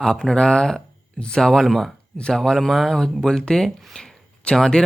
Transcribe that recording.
আপনারা জাওয়ালমা, জাওয়ালমা বলতে চাঁদের।